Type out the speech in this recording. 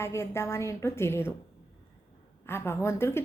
లాగేద్దామని ఏంటో తెలియదు, ఆ భగవంతుడికి.